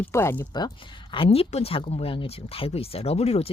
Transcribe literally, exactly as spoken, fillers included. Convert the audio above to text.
이뻐요, 안 이뻐요? 안 이쁜 작은 모양을 지금 달고 있어요. 러블리 로즈.